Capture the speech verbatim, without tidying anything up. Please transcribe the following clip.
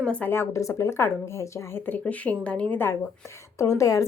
मसाले अगोदरच आपल्याला काढून घ्यायचे आहे. तर इकडे शेंगदाणे आणि डाळवं तळून तयार.